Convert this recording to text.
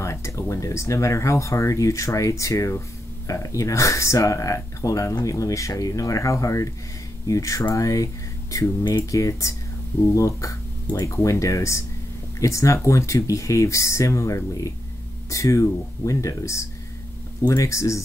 A Windows. No matter how hard you try to, so hold on, let me show you. No matter how hard you try to make it look like Windows, it's not going to behave similarly to Windows. Linux is